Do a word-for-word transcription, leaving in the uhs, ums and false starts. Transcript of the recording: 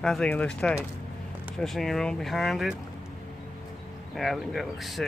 I think it looks tight. Especially your room behind it. Yeah, I think that looks sick.